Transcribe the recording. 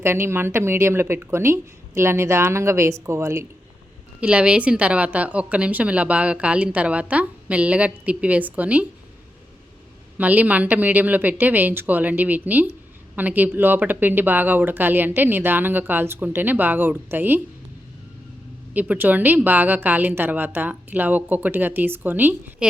కానీ మంట మీడియంలో పెట్టుకొని ఇలా నిదానంగా వేసుకోవాలి. ఇలా వేసిన తర్వాత ఒక్క నిమిషం ఇలా బాగా కాలిన తర్వాత మెల్లగా తిప్పి వేసుకొని మళ్ళీ మంట మీడియంలో పెట్టే వేయించుకోవాలండి వీటిని. మనకి లోపల పిండి బాగా ఉడకాలి అంటే నిదానంగా కాల్చుకుంటేనే బాగా ఉడుకుతాయి. ఇప్పుడు చూడండి, బాగా కాలిన తర్వాత ఇలా ఒక్కొక్కటిగా తీసుకొని.